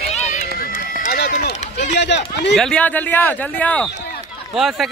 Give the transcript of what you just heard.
आजा दोनों, जल्दी आजा। जल्दी आओ, जल्दी आओ, जल्दी आओ। बहुत।